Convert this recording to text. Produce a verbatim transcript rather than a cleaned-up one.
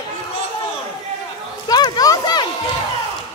Go, Dawson!